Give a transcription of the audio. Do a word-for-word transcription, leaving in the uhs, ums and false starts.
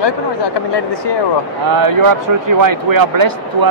Open, or is that coming later this year? Or? Uh, you're absolutely right. We are blessed to have.